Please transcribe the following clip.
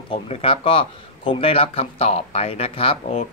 ผมนะครับก็คงได้รับคำตอบไปนะครับโอ